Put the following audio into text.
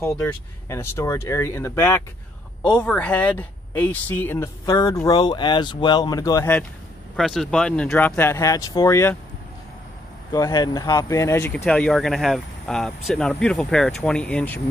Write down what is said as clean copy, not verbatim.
Holders and a storage area in the back. Overhead AC in the third row as well. I'm going to go ahead, press this button and drop that hatch for you. Go ahead and hop in. As you can tell, you are going to have sitting on a beautiful pair of 20-inch.